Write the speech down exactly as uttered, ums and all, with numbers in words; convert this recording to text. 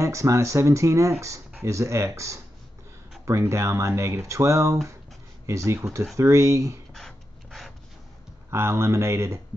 X minus seventeen x is x. Bring down my negative twelve is equal to three. I eliminated.